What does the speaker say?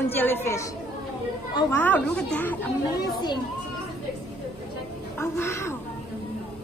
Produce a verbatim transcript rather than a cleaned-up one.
Jellyfish. Oh wow, look at that. Amazing. Oh wow.